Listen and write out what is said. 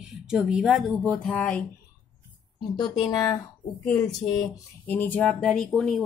જો વિવાદ ઊભો થાય તો તેના ઉકેલ છે એની જવાબદારી કોની?